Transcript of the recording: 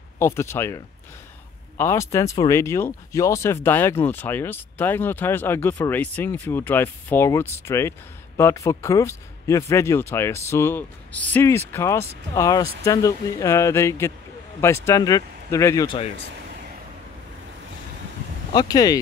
of the tire. R stands for radial. You also have diagonal tires. Diagonal tires are good for racing if you drive forward straight, but for curves you have radial tires. So series cars are standardly, they get by standard the radial tires. Okay,